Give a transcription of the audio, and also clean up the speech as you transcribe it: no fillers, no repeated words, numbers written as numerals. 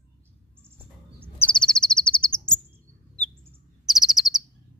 (no speech)